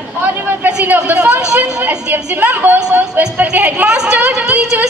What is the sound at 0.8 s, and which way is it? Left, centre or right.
A woman's voice, right.